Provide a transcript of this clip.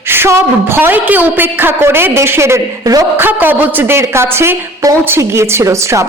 সব ভয়কে উপেক্ষা করে দেশের রক্ষা কবচদের কাছে পৌঁছে গিয়েছিল শ্রাবণ।